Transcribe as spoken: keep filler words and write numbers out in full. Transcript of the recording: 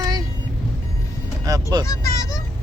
అబ్బో.